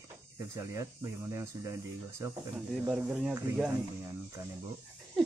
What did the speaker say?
Kita bisa lihat bagaimana yang sudah digosok dan nanti burgernya tiga nih dengan kanebo.